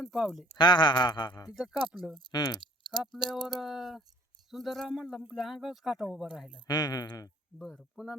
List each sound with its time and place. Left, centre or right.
0.0 s speech: centre
0.5 s speech: left
1.5 s speech: centre
2.3 s speech: left
3.1 s speech: centre
6.7 s speech: left
7.6 s speech: centre